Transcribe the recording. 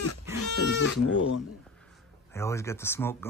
Had to put some oil on that. They always got the smoke going.